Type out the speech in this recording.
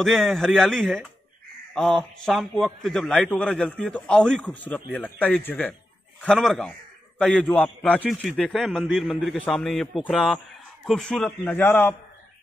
पौधे हैं, हरियाली है। शाम को वक्त जब लाइट वगैरह जलती है तो और ही खूबसूरत ये लगता है ये जगह। खनवर गांव का ये जो आप प्राचीन चीज देख रहे हैं, मंदिर, मंदिर के सामने ये पोखरा, खूबसूरत नज़ारा।